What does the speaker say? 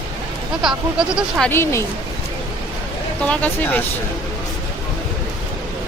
কাকুর কাছে তো শাড়ি নেই, তোমার কাছেই বেশি।